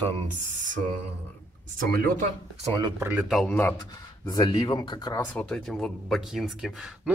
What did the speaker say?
С самолета. Самолет пролетал над заливом как раз вот этим вот бакинским. Ну